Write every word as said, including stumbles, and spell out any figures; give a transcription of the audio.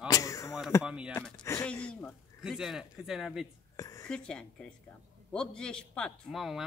Aoleu, să moară familia mea. Ce zici, mă? Câți ani, câți ani aveți? Câți ani crezi că am? optzeci și patru. Mamă, mai